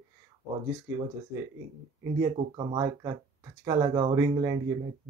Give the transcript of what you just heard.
और जिसकी वजह से इंडिया को कमाल का धचका लगा और इंग्लैंड ये मैच।